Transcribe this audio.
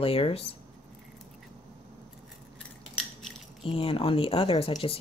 Layers. And on the others, I just